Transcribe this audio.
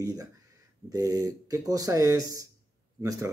Vida, de qué cosa es nuestra.